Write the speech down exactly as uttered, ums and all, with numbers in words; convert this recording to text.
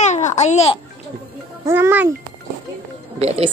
Uli. Ano naman? Di ato.